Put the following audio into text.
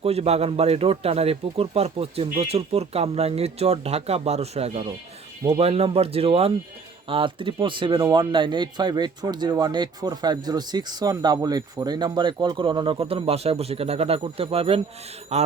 21 Baganbari road, tannery Pukurpar, পশ্চিম Rasulpur, Kamrangirchar, Dhaka 1211। Mobile number 01777198584, 01845061884। এই নাম্বারে call করে অন্যান্য করতেন, বাসায় বসে কেনাকাটা করতে পারবেন। আর।